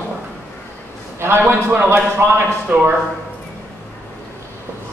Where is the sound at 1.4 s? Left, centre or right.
Right.